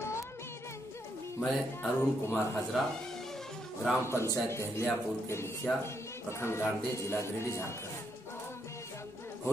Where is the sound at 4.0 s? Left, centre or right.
Left.